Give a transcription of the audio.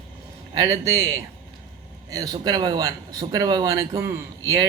அடுத்து சுக்கிர பகவான். சுக்கிர பகவானுக்கும் 7.